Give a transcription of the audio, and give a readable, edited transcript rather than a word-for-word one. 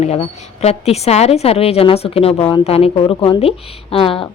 కదా. ప్రతిసారి సర్వే జన సుఖినో భవంతు అని కోరుకుంది.